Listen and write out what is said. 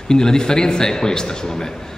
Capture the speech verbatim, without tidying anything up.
Quindi la differenza è questa, secondo me.